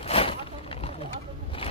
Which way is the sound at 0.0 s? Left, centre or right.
Centre.